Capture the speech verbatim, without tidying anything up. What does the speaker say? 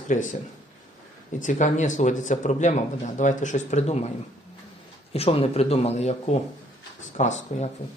Воскресен. І ці кажуть: ні, слухайте, це проблема буде, давайте щось придумаємо. І що вони придумали? Яку сказку? Як?